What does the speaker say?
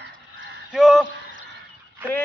2 3.